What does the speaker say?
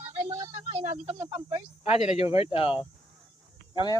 Ay, mga tanga, inagitang ng pampers. Ah, sila Jobert, oo. Kami.